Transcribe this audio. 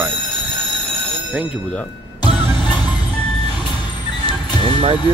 Right. Thank you, Buddha. And my dear.